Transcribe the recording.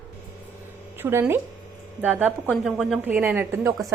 చూడండి, దాదాపు కొంచెం కొంచెం క్లీన్ అయినట్టుంది. ఒకసారి.